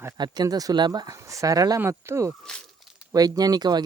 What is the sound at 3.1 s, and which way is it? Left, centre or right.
Speech, right.